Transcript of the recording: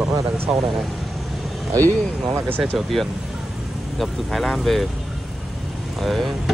Nó là đằng sau này này. Ấy, nó là cái xe chở tiền nhập từ Thái Lan về. Đấy.